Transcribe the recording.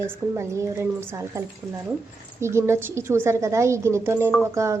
వేసుకుని మళ్ళీ 2-3 సార్లు కలుపుకున్నాను. ఈ గిన్నె వచ్చి చూసారు కదా, ఈ గిన్నెతో నేను ఒక